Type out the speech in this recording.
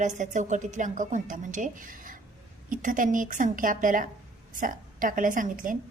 असल्यास चौकटीतील अंक कोणता? म्हणजे इथं त्यांनी एक संख्या आपल्याला टाकायला सांगितले.